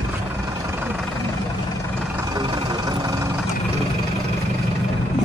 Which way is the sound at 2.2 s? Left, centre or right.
Centre.